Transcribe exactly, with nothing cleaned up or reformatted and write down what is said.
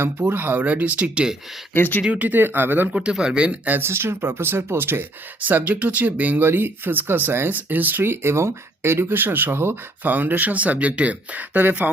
শ্যামপুর, হাওড়া ডিস্ট্রিক্টে। ইনস্টিটিউটটিতে আবেদন করতে পারবেন অ্যাসিস্ট্যান্ট প্রফেসর পোস্টে। সাবজেক্ট হচ্ছে Bengali, physical science, history এবং এডুকেশন সহ ফাউন্ডেশন সাবজেক্টে। তবে।